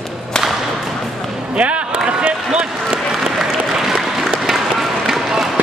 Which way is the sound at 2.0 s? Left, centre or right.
Right.